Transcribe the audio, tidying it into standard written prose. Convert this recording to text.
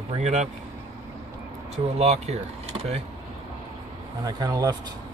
Bring it up to a lock here, okay? And I kind of left